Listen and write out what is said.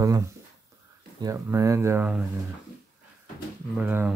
Oğlum yapmaya devam edelim. Bravo.